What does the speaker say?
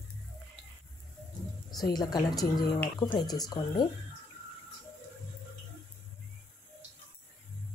So ఇలా colour change అయ్యే వరకు ఫ్రై చేసుకోండి.